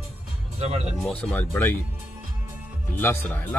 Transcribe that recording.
जबरदस्त। मौसम आज बड़ा ही लस रहा है।